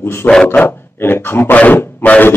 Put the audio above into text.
ગુસ્સો આવતા એને ખંપાળી મારી.